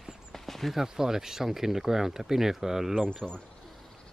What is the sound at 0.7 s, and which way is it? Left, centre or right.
Speech, centre.